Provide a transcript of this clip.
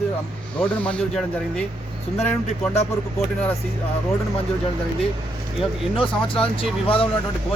రోడ్డును మంజూరు చేయడం జరిగింది. సుందరయ్య నుండి కొండాపూర్కు 1.5 కోటి రోడ్డును మంజూరు చేయడం జరిగింది. ఎన్నో సంవత్సరాల నుంచి వివాదం ఉన్నటువంటి.